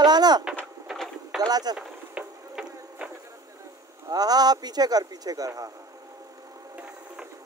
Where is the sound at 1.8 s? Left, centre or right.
Centre.